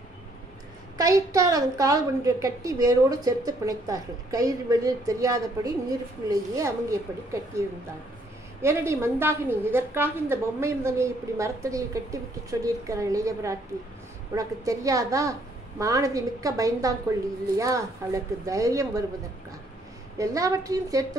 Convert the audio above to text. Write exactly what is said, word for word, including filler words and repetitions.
கயிற்றால் அதன் கால் ஒன்றை கட்டி வேரோடு சேர்த்து பிணைத்தார்கள். கயிறு வெளியில் தெரியாதபடி நீருக்குள்ளேயே அமுங்கியபடி கட்டியிருந்தான். ஏனடி மந்தாகினி, இதற்காக இந்த பொம்மை முதலியை இப்படி மரத்தடியில் கட்டி வைக்க சொல்லியிருக்கிறார் இளைய பிராட்டி? உனக்கு தெரியாதா? மானதி மிக்க பயந்தாங்கொள்ளி இல்லையா? அவளுக்கு தைரியம் வருவதற்காக எல்லாவற்றையும் சேர்த்து.